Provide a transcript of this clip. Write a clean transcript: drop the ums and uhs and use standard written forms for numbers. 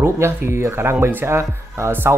Group nhé. Thì khả năng mình sẽ sau.